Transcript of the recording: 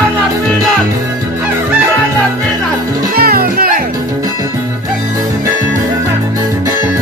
Semangat, Milan! Semangat, Milan!